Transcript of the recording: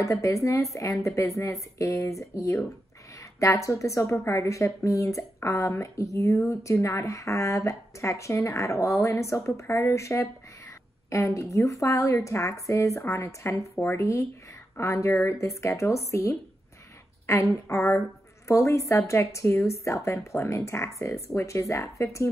The business, and the business is you. That's what the sole proprietorship means. You do not have protection at all in a sole proprietorship, and you file your taxes on a 1040 under the Schedule C and are fully subject to self-employment taxes, which is at 15.